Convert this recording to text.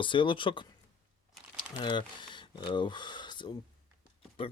Посилочок.